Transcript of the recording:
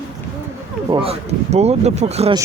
Ох, погода покращилася.